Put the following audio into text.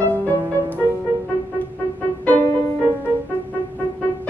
(no speech)